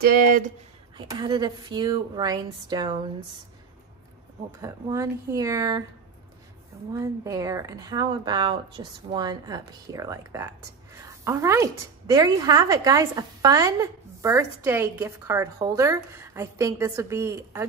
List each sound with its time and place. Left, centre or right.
0.0 s speech: right
0.9 s a woman's voice: centre
4.6 s a woman's voice: centre
6.9 s a woman's voice: centre